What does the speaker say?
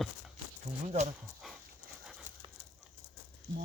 죽는 줄 알았어.